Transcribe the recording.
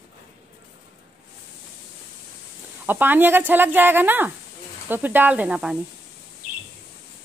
और पानी अगर छलक जाएगा ना तो फिर डाल देना पानी।